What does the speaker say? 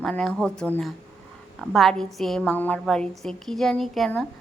মানে হতো না। বাড়িতে, মামার বাড়িতে, কী জানি কেন।